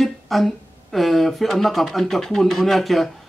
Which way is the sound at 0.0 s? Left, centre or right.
Centre.